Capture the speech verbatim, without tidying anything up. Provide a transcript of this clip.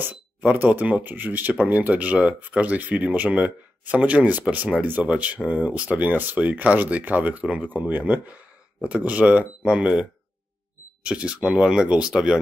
Warto o tym oczywiście pamiętać, że w każdej chwili możemy samodzielnie spersonalizować ustawienia swojej każdej kawy, którą wykonujemy, dlatego że mamy przycisk manualnego ustawiania.